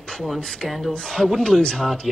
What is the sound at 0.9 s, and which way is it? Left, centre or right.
Speech, centre.